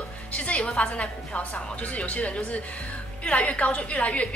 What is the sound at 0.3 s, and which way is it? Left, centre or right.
A woman's voice, left.